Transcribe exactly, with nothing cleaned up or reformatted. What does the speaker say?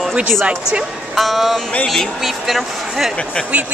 Would you like to? Um, Maybe. We, we've been we,